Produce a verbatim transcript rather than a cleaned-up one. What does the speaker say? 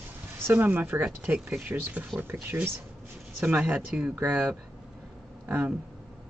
Some of them I forgot to take pictures before pictures. Some I had to grab um,